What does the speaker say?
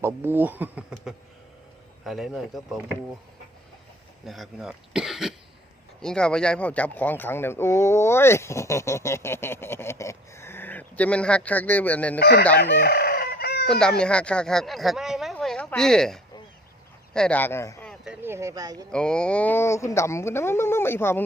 ปะบู อะไรหน่อยก็ปะบู นะครับพี่น้อง ยิงข้าวว่ายายเผาจับของขังเนี่ยโอ้ย จะเป็นหักคักได้อันนั้นคุณดำนี่ คุณดำนี่หักคักหักหัก ไม่ไม่ไม่เข้าไป นี่ ให้ดากอ่ะ แต่นี่ให้ไปอยู่ โอ้คุณดำคุณดำมามามาอีพ่อมึง